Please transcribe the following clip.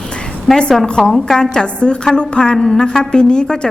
ในส่วนของการจัดซื้อครุภัณฑ์นะคะ ปีนี้ก็จะ